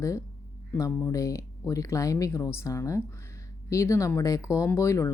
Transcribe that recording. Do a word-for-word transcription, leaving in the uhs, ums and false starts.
നമ്മുടെ ഒരു ക്ലൈമ്പിംഗ് റോസാണ്. ഇത് നമ്മുടെ കോംബോയിലുള്ള.